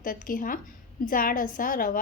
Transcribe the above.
की हा जाड असा रवा.